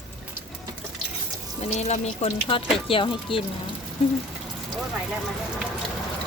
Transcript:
วันนี้เรามีคนทอดไข่เจียวให้กินนะ โอ้ยไหวแล้วมาแล้วมาแล้ว